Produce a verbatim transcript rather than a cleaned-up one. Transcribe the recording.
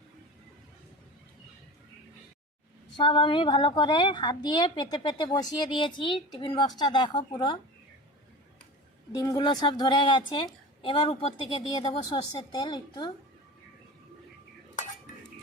সব আমি ভালো করে হাত দিয়ে পেতে পেতে বসিয়ে দিয়েছি। টিফিন বক্সটা দেখো, পুরো ডিমগুলো সব ধরে গেছে। এবার উপর থেকে দিয়ে দেবো সর্ষের তেল একটু।